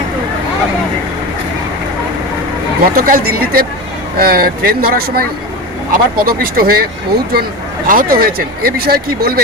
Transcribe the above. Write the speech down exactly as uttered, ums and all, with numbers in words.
গতকাল দিল্লিতে আহ, ট্রেন ধরার সময় আবার পদপিষ্ট হয়ে বহুজন আহত হয়েছেন, এ বিষয়ে কি বলবেন?